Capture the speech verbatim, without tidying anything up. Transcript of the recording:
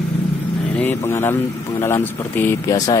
Nah, ini pengenalan pengenalan seperti biasa.